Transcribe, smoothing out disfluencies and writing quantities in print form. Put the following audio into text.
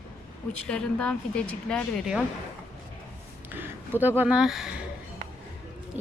Uçlarından fidecikler veriyor. Bu da bana.